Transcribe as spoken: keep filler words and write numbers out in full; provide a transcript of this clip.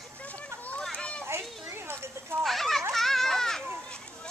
I have three of them in the car. That's funny.